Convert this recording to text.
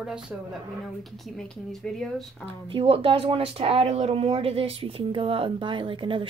Us so that we know we can keep making these videos. If you guys want us to add a little more to this, we can go out and buy like another